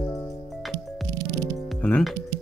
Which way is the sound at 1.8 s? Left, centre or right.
Centre.